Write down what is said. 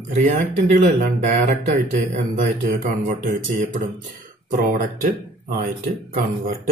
റിയാക്ടന്റുകളെല്ലാം direct ആയിട്ട് എന്തായിട്ട് convert ചെയ്യപ്പെടും? പ്രോഡക്റ്റ് ആയിട്ട് കൺവേർട്ട്.